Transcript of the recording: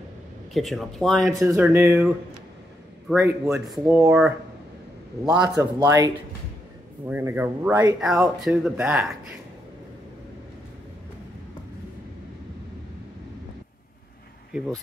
Kitchen appliances are new. Great wood floor. Lots of light. We're going to go right out to the back. People